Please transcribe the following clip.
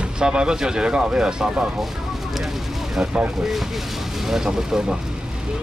300阁招一个到后尾来300块，来包过，按呢差不多吧。